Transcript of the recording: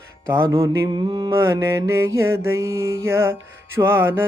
ತಾನು ನಿಮ್ಮ ನೆನೆಯದಯ್ಯ ಶ್ವಾನ.